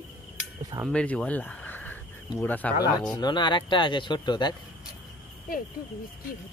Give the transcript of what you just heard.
সাপ মেরেছি বল না, বুড়া সাপ খাবো। না, আর একটা আছে ছোট্ট, দেখ। একটু রিস্কি।